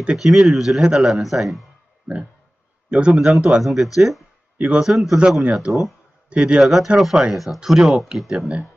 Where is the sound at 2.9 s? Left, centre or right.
Centre.